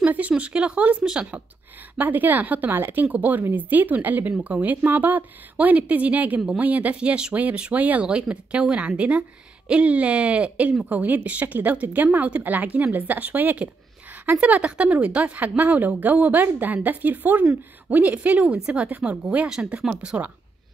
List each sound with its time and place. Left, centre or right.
0.0 s speech: right
1.0 s speech: centre
2.0 s a woman's voice: right
8.0 s speech: right
10.9 s a woman's voice: right